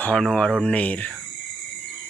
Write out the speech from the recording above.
ঘন অরণ্যের।